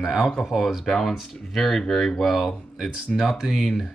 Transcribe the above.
The alcohol is balanced very, very well. It's nothing